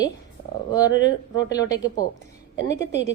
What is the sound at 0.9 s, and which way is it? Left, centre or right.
Speech, left.